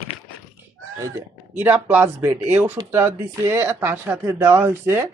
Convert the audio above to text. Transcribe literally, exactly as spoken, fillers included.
এই যে Ira plus bed, এই ওষুধটা দিছে, তার সাথে দেওয়া হয়েছে।